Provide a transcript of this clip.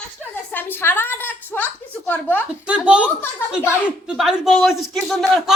কষ্ট হয়ে যাচ্ছে, আমি সারাটা সব কিছু করব। তুই বউ, তুই বাড়ির বউ হয়েছিস কি জন্য?